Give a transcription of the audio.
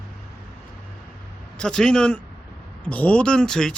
자, 저희는 모든 저희